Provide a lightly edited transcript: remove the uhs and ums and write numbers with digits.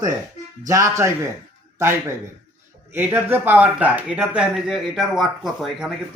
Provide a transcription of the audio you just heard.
যা চাইবেন তাই পাইবেন। এটার যে পাওয়ারটা, এটা দেখেন, এই যে এটার ওয়াট কত, এখানে কিন্তু।